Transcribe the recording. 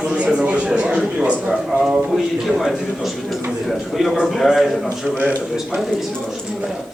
Дуже сильно вибачаю. Скажіть, будь ласка, а ви яке маєте відношення до земельної ділянки? Ви її обробляєте, там живете, тобто маєте якісь відношення?